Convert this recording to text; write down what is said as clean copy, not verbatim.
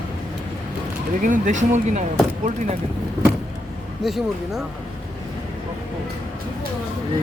এটা কিন্তু দেশি মুরগি না, পোলট্রি না কিন্তু। দেশি মুরগি না?